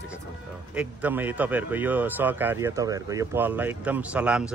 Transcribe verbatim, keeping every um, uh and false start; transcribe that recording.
एकदमै तपाईँहरूको यो सहकार्य, तपाईँहरूको यो पहललाई एकदम सलाम छ।